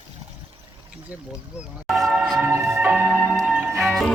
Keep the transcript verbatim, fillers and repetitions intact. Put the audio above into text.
কি যে বলবো।